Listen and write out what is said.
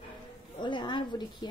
Olha a árvore que